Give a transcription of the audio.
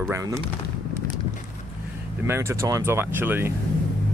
Around them. The amount of times I've actually